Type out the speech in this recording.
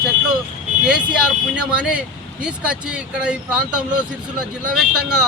చెట్లు కేసీఆర్ పుణ్యమని తీసుకొచ్చి ఇక్కడ ఈ ప్రాంతంలో సిరిసిల్ల జిల్లా వ్యాప్తంగా.